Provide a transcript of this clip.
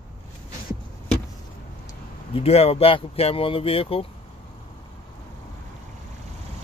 You do have a backup camera on the vehicle.